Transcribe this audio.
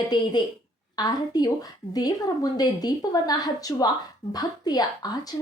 ಇದೆ. ಆರತಿಯು ದೇವರ ಮುಂದೆ ದೀಪವನ್ನ ಹಚ್ಚುವ ಭಕ್ತಿಯ ಆಚರಣೆ.